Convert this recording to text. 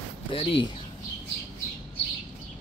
Daddy.